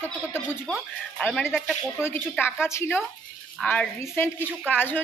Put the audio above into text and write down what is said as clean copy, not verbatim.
করতে করতে বুঝবো। আলমারিতে একটা কোটোয় কিছু টাকা ছিল, আর রিসেন্ট কিছু কাজ।